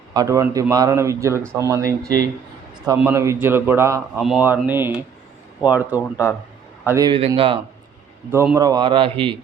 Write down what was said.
అటువంటి మారణ విద్యలకు సంబంధించి స్తంభన విద్యలకు కూడా అమ్మవారిని వాడుతూ ఉంటారు. అదేవిధంగా ధూమ్ర వారాహి.